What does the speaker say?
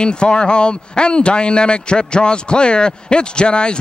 For home, and Dynamic Trip draws clear. It's Jedi's.